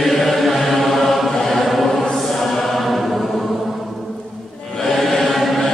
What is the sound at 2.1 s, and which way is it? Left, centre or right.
Choir, centre.